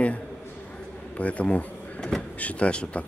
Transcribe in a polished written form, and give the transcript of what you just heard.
Поэтому считаю, что так.